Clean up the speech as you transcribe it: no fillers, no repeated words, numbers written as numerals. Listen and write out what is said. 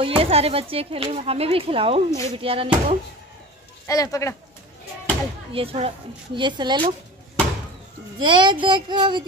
ये सारे बच्चे खेले, हमें भी खिलाओ मेरे बिटिया रानी को। अरे पकड़ा, ये छोड़ा, ये से ले लो। ये देखो।